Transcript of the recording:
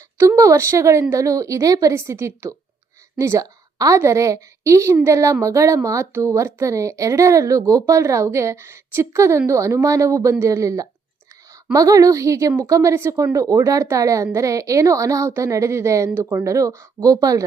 ತುಂಬ ವರ್ಷಗಳಿಂದಲೂ ಇದೇ ಪರಿಸ್ಥಿತಿ ಇತ್ತು ನಿಜ. ಆದರೆ ಈ ಹಿಂದೆಲ್ಲ ಮಗಳ ಮಾತು, ವರ್ತನೆ ಎರಡರಲ್ಲೂ ಗೋಪಾಲರಾವ್ಗೆ ಚಿಕ್ಕದೊಂದು ಅನುಮಾನವೂ ಬಂದಿರಲಿಲ್ಲ. ಮಗಳು ಹೀಗೆ ಮುಖ ಮರೆಸಿಕೊಂಡು ಓಡಾಡ್ತಾಳೆ ಅಂದರೆ ಏನೋ ಅನಾಹುತ ನಡೆದಿದೆ ಎಂದುಕೊಂಡರು ಗೋಪಾಲರಾವ್.